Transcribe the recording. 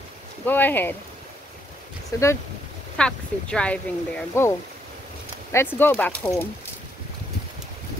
Go ahead. So the taxi driving there. Go. Let's go back home.